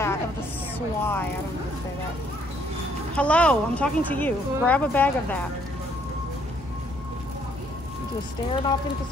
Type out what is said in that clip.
Of the swai, I don't know how to say that. Hello, I'm talking to you. Grab a bag of that. Just staring off into